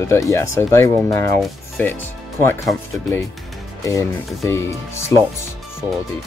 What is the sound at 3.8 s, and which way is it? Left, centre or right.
Speech, centre.